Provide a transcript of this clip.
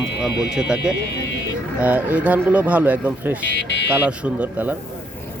বলছে তাকে। এই ধানগুলো ভালো, একদম ফ্রেশ কালার, সুন্দর কালার।